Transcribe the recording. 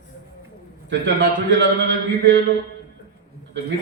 त्याच्या नातूच्या लग्नाला मी गेलो. मी.